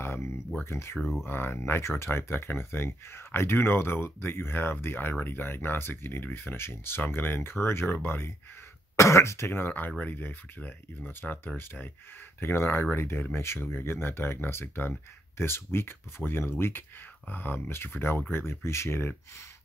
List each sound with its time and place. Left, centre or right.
0.0 s a sound: left
0.7 s speech: left
0.9 s speech: centre
1.2 s speech: left
8.9 s speech: left